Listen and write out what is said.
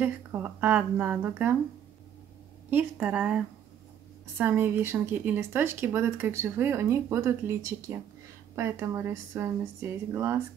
Легко. Одна дуга и вторая. Сами вишенки и листочки будут как живые, у них будут личики. Поэтому рисуем здесь глазки.